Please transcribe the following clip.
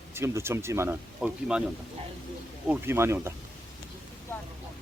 지금도 젊지만은, 비 많이 온다. 비 많이 온다.